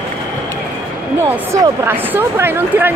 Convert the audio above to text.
No, sopra, sopra e non tirare.